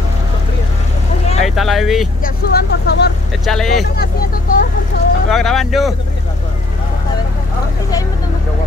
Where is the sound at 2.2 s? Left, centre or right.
Left.